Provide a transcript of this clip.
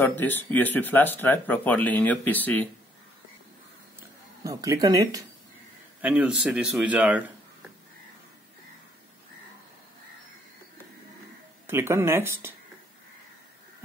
This USB flash drive properly in your PC. Now click on it and you'll see this wizard. Click on next.